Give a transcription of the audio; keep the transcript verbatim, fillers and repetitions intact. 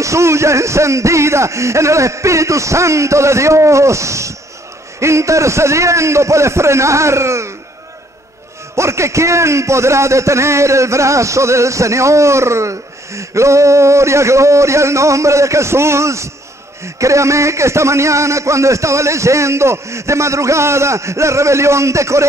Suya encendida en el Espíritu Santo de Dios, intercediendo puede frenar. Porque ¿quién podrá detener el brazo del Señor? Gloria, gloria al nombre de Jesús. Créame que esta mañana, cuando estaba leyendo de madrugada la rebelión de Coré,